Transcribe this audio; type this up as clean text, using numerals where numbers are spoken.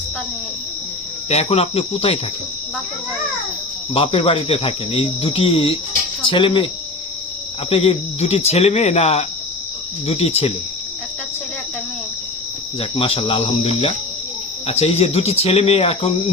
নিয়ে। তা এখন আপনি কোথায় থাকেন? বাপের বাড়ি। বাপের বাড়িতে থাকেন। এই দুটি ছেলে মেয়ে, আপনি কি দুটি ছেলে মেয়ে না দুটি ছেলে? একটা ছেলে একটা মেয়ে। যাক মাশাল্লাহ, আলহামদুলিল্লাহ। আচ্ছা, এই যে দুটি ছেলে মেয়ে এখন।